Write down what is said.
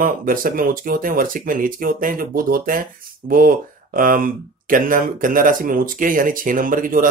वृषभ में ऊंच के होते हैं, वृश्चिक में नीच के होते हैं। जो बुध होते हैं वो कन्या राशि में ऊंच के, यानी 6 नंबर की जो।